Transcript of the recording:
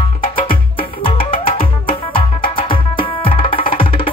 (no speech)